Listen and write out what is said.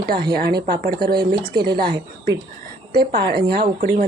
आहे आणि पापड खरवई मिक्स केलेलं आहे पीठ, ते ह्या उकडीमध्ये.